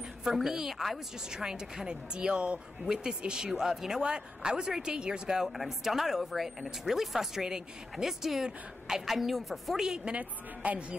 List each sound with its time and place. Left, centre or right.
0.2 s speech: centre
9.8 s speech: centre
10.1 s a woman's voice: right